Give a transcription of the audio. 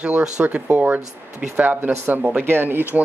Modular circuit boards to be fabbed and assembled. Again, each one